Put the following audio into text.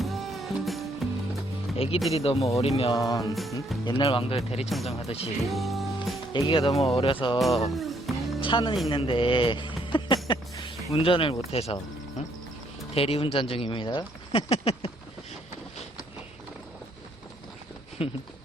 애기들이 너무 어리면, 응? 옛날 왕들 대리청정 하듯이 애기가 너무 어려서 차는 있는데 운전을 못해서, 응? 대리운전 중입니다.